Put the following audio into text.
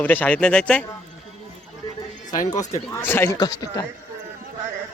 उद्या शाळेत नाही जायचंय? Sine cos theta. Sine cos theta.